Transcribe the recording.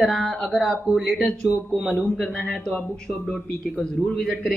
तरह अगर आपको लेटेस्ट जॉब को मालूम करना है तो आप bookshop.pk को ज़रूर विजिट करें।